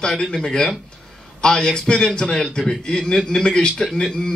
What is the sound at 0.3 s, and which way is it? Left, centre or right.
A man's voice, centre.